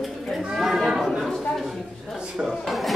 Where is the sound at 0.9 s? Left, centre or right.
Centre.